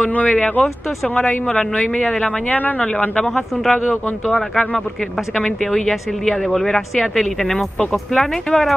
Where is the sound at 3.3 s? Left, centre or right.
Centre.